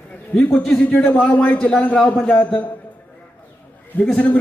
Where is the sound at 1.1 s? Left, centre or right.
Centre.